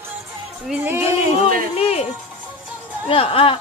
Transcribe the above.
Bilis. Dali. Na, ah.